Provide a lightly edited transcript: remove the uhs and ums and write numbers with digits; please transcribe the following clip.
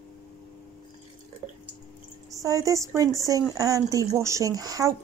So this rinsing and the washing helped